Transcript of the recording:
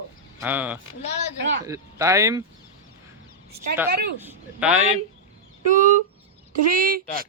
હા, time. Start કરું. Time. 2, 3. Start.